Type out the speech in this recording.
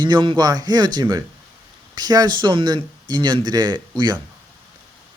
인연과 헤어짐을 피할 수 없는 인연들의 우연.